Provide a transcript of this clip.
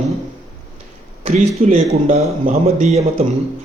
క్రీస్తు లేకుండా మహమ్మదీయ మతం.